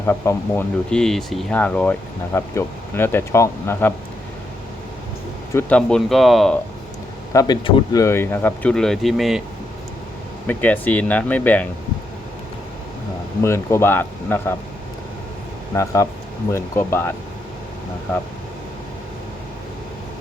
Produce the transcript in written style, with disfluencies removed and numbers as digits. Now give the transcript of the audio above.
ครับประมูลอยู่ที่400-500นะครับ จบแล้วแต่ช่องนะครับ ชุดทำบุญก็ ถ้าเป็นชุดเลยนะครับ ชุดเลยที่ไม่แกะซีนนะ ไม่แบ่ง10,000กว่าบาทนะครับ10,000กว่าบาท นะครับ